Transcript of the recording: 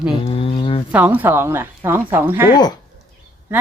นี่ 22น่ะ225 โอ้